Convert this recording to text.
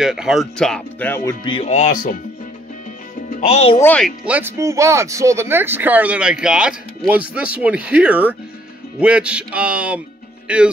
Hardtop. That would be awesome. All right, let's move on. So the next car that I got was this one here, which is